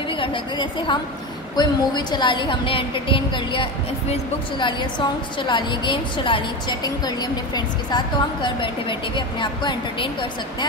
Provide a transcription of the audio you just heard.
भी कर सकते हैं। जैसे हम कोई मूवी चला ली, हमने एंटरटेन कर लिया, फेसबुक चला लिया, सॉन्ग्स चला लिए, गेम्स चला ली, चैटिंग कर ली अपने फ्रेंड्स के साथ, तो हम घर बैठे बैठे भी अपने आप को एंटरटेन कर सकते हैं।